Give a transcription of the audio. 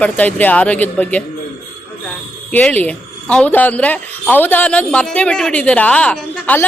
ಪಡ್ತಾ ಇದ್ರಿ ಆರೋಗ್ಯದ ಬಗ್ಗೆ? ಹೇಳಿ. ಹೌದಾ ಅಂದರೆ ಹೌದಾ ಅನ್ನೋದು ಮರ್ತೇ ಬಿಟ್ಬಿಟ್ಟಿದ್ದೀರಾ ಅಲ್ಲ.